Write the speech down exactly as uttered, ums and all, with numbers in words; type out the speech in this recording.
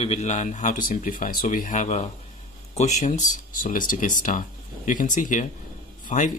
We will learn how to simplify. So we have a questions, so let's take a start. You can see here five.